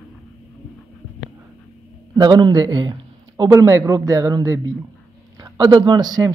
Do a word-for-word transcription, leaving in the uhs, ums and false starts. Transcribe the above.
دغه نوم دی A، او بل مایکروب دی، هغه نوم دی B، او دا دواړه same.